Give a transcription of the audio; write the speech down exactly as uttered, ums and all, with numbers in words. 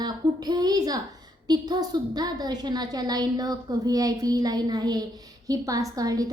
कुठेही जा, तिथंसुद्धा दर्शनाच्या लाईनला V I P line आहे. ही पास काढली.